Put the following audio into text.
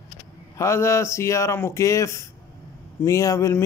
هذا سيارة مكيف 100%.